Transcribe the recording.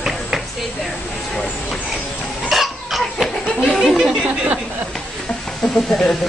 Stayed there.